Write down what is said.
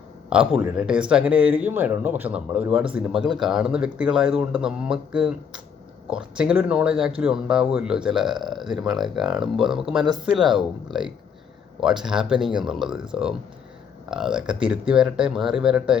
ആ പുള്ളിയുടെ ടേസ്റ്റ് അങ്ങനെയായിരിക്കും, I don't know. പക്ഷെ നമ്മൾ ഒരുപാട് സിനിമകൾ കാണുന്ന വ്യക്തികളായതുകൊണ്ട് നമുക്ക് കുറച്ചെങ്കിലും ഒരു നോളേജ് ആക്ച്വലി ഉണ്ടാവുമല്ലോ. ചില സിനിമകളൊക്കെ കാണുമ്പോൾ നമുക്ക് മനസ്സിലാവും like what's happening എന്നുള്ളത്. സോ അതൊക്കെ തിരുത്തി വരട്ടെ, മാറി വരട്ടെ.